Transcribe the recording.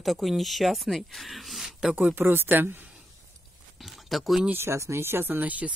Такой несчастный, такой просто, такой несчастный. И сейчас она счастливая.